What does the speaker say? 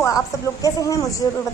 आप सब लोग कैसे हैं मुझे ज़रूर।